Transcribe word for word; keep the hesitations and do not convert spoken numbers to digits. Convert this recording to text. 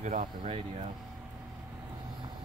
It off the radio.